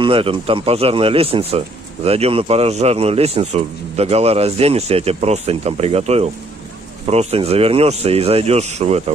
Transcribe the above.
На эту, там пожарная лестница. Зайдем на пожарную лестницу, догола разденешься, я тебе простынь там приготовил. Простынь завернешься и зайдешь в это.